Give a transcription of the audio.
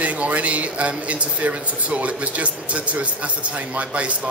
Or any interference at all. It was just to ascertain my baseline.